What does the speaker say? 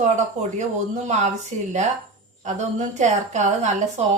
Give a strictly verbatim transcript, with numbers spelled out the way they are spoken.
Soda പൊടിയോ ഒന്നും ആവശ്യമില്ല. അതൊന്നും ചേർക്കാതെ നല്ല സോ.